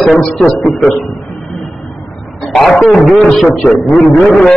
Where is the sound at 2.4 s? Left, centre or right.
Centre.